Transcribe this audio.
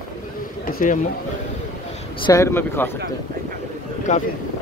इसे हम शहर में भी खा सकते हैं। काफ़ी।